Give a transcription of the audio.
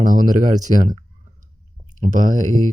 കാണാവുന്നൊരു കാഴ്ചയാണ്. അപ്പോൾ ഈ.